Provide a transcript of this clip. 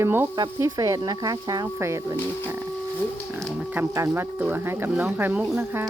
มุกกับพี่เฟดนะคะ ช้างเฟดวันนี้ค่ะ มาทำการวัดตัวให้กับน้องไข่มุกนะคะ